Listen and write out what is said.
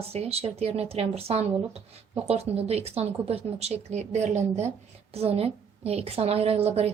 Şerti ýerine ýetirýän bir san bolup, ýokarsynda-da iki sany köpeltmek şekli berlende, biz ony iki sany aýry-aýry logaritm.